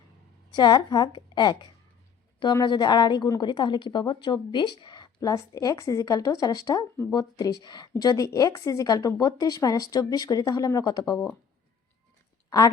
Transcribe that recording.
4 ভাগ 1। তো আমরা যদি আড়াআড়ি গুণ করি তাহলে কি পাবো? 24 plus x is equal to 4 32। যদি x is equal to 32 minus 24 করি তাহলে আমরা কত পাবো?